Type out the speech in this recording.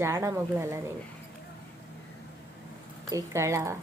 ಜಾಣ ಮಗಳಲ್ಲ ನೀನು, ಈ ಕಳ್ಳ.